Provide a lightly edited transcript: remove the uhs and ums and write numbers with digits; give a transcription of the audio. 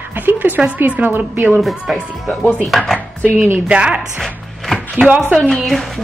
I think this recipe is gonna be a little bit spicy, but we'll see. So you need that. You also need